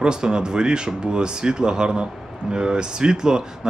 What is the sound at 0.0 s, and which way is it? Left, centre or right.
Speech, right.